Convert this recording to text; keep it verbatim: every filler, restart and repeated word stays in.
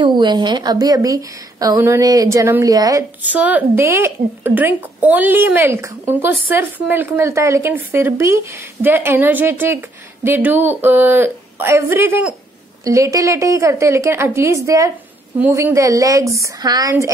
हुए हैं, अभी अभी उन्होंने जन्म लिया है, so they drink only milk, उनको सिर्फ मिल्क मिलता है, लेकिन फिर भी they are energetic, they do everything, लेटे लेटे ही करते हैं, लेकिन at least they are moving their legs, hands.